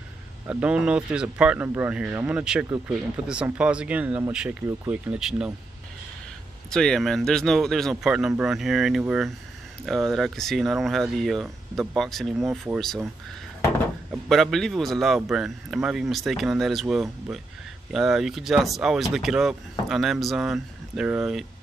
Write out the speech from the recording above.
I don't know if there's a part number on here. I'm gonna check real quick and put this on pause again, and I'm gonna check real quick and let you know. So yeah, man, there's no part number on here anywhere that I can see, and I don't have the box anymore for it. So, but I believe it was a Loud brand. I might be mistaken on that as well. But you could just always look it up on Amazon. There.